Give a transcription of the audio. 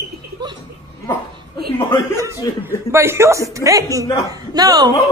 But you stink. No. No.